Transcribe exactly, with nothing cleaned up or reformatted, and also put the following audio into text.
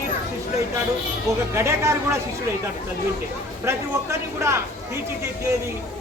శిష్యుడవుతాడు, ఒక గడేకారు కూడా శిష్యుడు అవుతాడు చదివింటే. ప్రతి ఒక్కరిని కూడా తీర్చిదిద్దేది.